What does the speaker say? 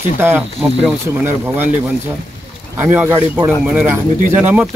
चिता म पुर्याउँछु भनेर भगवान्ले भन्छ। हामी अगाडि बढ्यौँ भनेर हामी दुईजना मात्रै।